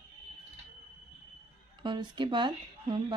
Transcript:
और उसके बाद हम।